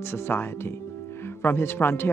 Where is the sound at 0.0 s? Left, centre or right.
Left.